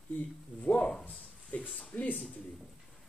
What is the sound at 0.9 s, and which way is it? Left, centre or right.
Speech, centre.